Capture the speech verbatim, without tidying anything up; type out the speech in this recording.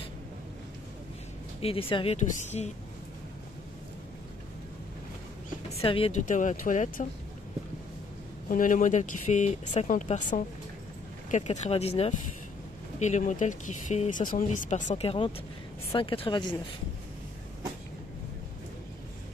Et des serviettes aussi. Serviettes de toilette. On a le modèle qui fait cinquante par cent, quatre quatre-vingt-dix-neuf. Et le modèle qui fait soixante-dix par cent quarante, cinq quatre-vingt-dix-neuf.